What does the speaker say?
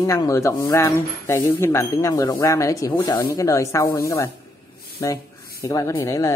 Tính năng mở rộng RAM, tại cái phiên bản tính năng mở rộng RAM này nó chỉ hỗ trợ những cái đời sau thôi nhé các bạn. Đây thì các bạn có thể thấy là.